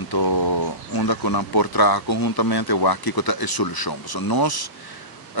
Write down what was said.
Anto unda ku nan por traha konhuntamente wak kiko ta e solushon. Pasobra nos.